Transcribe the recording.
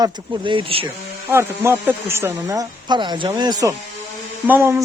Artık burada yetişiyor. Artık muhabbet kuşlarına para harcamaya son. Mamamız.